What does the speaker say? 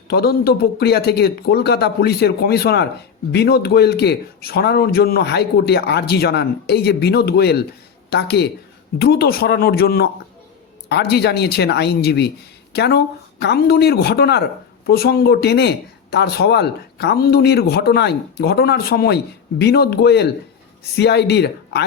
তদন্ত প্রক্রিয়া থেকে কলকাতা পুলিশের কমিশনার বিনোদ গোয়েলকে সরানোর জন্য হাইকোর্টে আর্জি জানান। এই যে বিনোদ গোয়েল, তাকে দ্রুত সরানোর জন্য আর্জি জানিয়েছেন আইনজীবী। কেন? কামদুনির ঘটনার প্রসঙ্গ টেনে তার সওয়াল, কামদুনির ঘটনার সময় বিনোদ গোয়েল সিআইডির।